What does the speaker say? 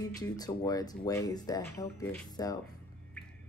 Lead you towards ways that help yourself.